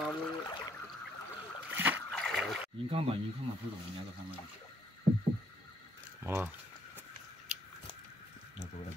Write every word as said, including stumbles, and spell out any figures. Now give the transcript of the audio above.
银行当银行当头动，人家都喊我。啊。那。